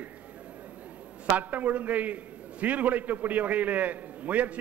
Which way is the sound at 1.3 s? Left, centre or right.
Right.